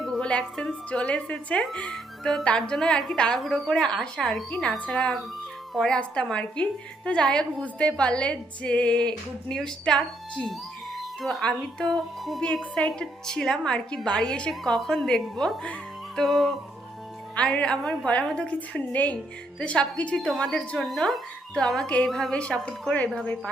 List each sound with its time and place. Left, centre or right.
0.0 s speech: centre
17.3 s speech: centre
20.1 s speech: centre